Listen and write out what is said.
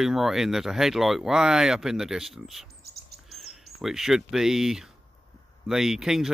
Right in, there's a headlight way up in the distance, which should be the Kingsley.